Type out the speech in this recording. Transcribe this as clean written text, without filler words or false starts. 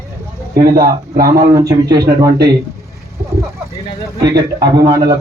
వివిధ గ్రామాల నుంచి విచ్చేసినటువంటి క్రికెట్ అభిమానులకు.